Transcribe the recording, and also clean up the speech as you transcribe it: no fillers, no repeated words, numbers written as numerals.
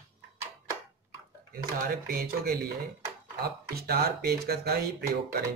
इन सारे पेंचों के लिए आप स्टार पेचकस का ही प्रयोग करें।